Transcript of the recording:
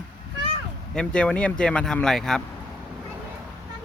MJ วันนี้ MJ มาทำอะไรครับ